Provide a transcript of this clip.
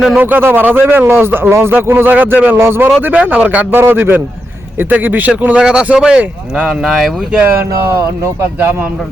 নৌকাটা ভাড়া দেবেন, লঞ্চ দা কোনো জায়গায় যাবেন, লঞ্চ ভাড়াও দিবেন, আবার ঘাট ভাড়াও দিবেন। এটা কি বিশ্বের কোনো জায়গাতে আছে ভাই? না না, ওইটা নৌকার দাম আমরা।